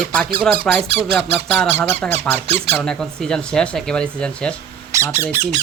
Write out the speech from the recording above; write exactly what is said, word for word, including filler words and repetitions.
এই পাখিগুলোর প্রাইস পড়বে আপনার চার হাজার টাকা পার পিস, কারণ এখন সিজন শেষ, একেবারে সিজন শেষ। মাত্র এই তিন।